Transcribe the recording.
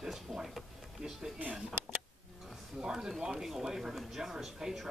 This point is to end. Harder than walking away from a generous paycheck.